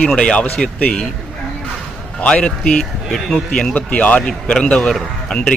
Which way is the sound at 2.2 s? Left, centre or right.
Centre.